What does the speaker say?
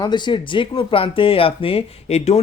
বাংলাদেশের যে কোনো প্রান্তে আপনি এই ড্রোন।